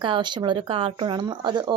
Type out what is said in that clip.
ആവശ്യമുള്ള ഒരു കാർട്ടൂണാണ് അത്.